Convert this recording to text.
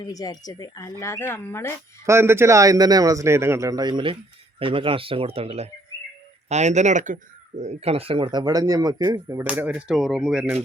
വിചാരിച്ചത്. അല്ലാതെ നമ്മള് അപ്പൊ എന്താ വെച്ചാൽ ആദ്യം തന്നെ നമ്മളെ സ്നേഹിതൻ കണ്ടിട്ടുണ്ട്, അയിമ കണക്ഷൻ കൊടുത്തിട്ടുണ്ടല്ലേ. ആദ്യം തന്നെ ഇടക്ക് കണക്ഷൻ കൊടുത്ത. ഇവിടെ നമുക്ക് ഇവിടെ ഒരു സ്റ്റോർ റൂം വരുന്നുണ്ട്.